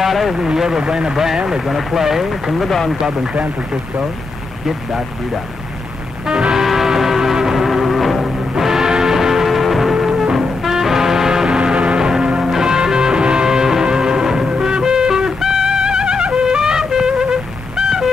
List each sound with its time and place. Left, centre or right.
0.0 s speech: centre
4.6 s speech: centre
6.2 s music: centre